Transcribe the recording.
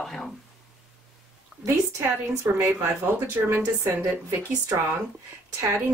These tattings were made by Volga German descendant Vicki Strong. Tatting